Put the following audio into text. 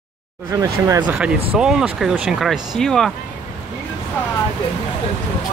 Уже начинает заходить солнышко, и очень красиво.